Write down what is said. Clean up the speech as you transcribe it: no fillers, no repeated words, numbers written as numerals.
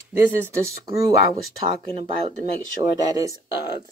This is the screw I was talking about to make sure that it's